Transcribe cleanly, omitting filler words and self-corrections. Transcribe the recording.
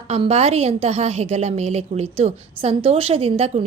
ಅಂಬಾರಿಯಂತಹ ಹೆಗಲ ಮೇಲೆ ಕುಳಿತು ಸಂತೋಷದಿಂದ.